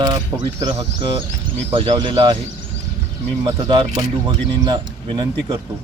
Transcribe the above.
पवित्र हक्क मी बजावलेला आहे. मी मतदार बंधू भगिनींना विनंती करतो.